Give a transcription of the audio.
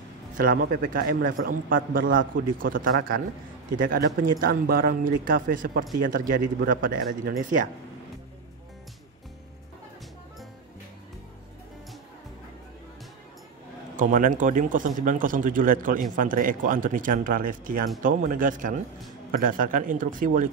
Selama PPKM level 4 berlaku di Kota Tarakan, tidak ada penyitaan barang milik kafe seperti yang terjadi di beberapa daerah di Indonesia. Komandan Kodim 0907 Letkol Infanteri Eko Antoni Chandra Lestianto menegaskan, berdasarkan instruksi Wali